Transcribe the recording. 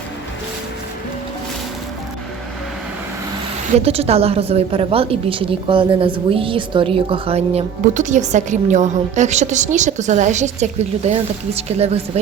Я дочитала "Грозовий перевал" і більше ніколи не назву її історією кохання, бо тут є все, крім нього. А якщо точніше, то залежність як від людини, так і від шкідливих звичок.